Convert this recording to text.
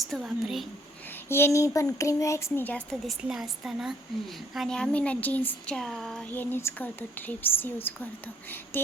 बापरे, यांनी पण क्रीम वॅक्सनी जास्त दिसला असताना. आणि आम्ही ना जीन्सच्या यांनीच करतो, ट्रिप्स यूज करतो ते.